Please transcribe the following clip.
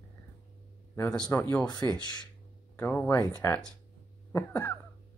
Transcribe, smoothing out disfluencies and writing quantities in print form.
No, that's not your fish. Go away, cat.